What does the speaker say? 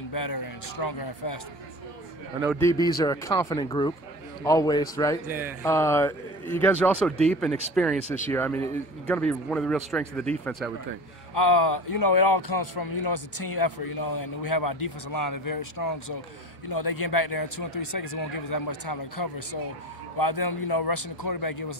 Better and stronger and faster. I know DBs are a confident group, always, right? Yeah. You guys are also deep and experienced this year. I mean, it's going to be one of the real strengths of the defense, I would think. You know, it all comes from, you know, it's a team effort, you know, and we have our defensive line is very strong. So, you know, they get back there in 2 and 3 seconds, it won't give us that much time to recover. So by them, you know, rushing the quarterback, give us